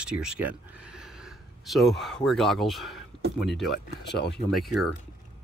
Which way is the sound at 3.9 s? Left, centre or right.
Left.